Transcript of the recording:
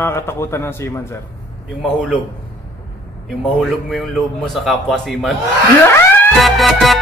Katakutan ng seaman, sir? Yung mahulog. Yung mahulog mo yung loob mo sa kapwa seaman.